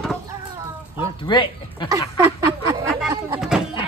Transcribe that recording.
Ya duit.